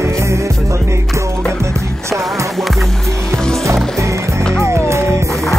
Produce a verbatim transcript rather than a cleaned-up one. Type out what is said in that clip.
The Nate Dogg and the G-Child were in need of something.